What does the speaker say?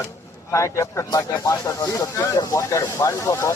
60, 61, 62, 65, 68, 70, 72, 500.